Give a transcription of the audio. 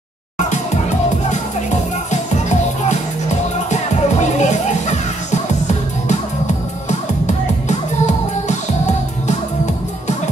Time for the remix.